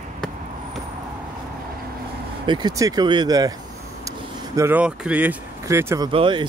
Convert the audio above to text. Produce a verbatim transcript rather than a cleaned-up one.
It could take away the, the raw create, creative abilities.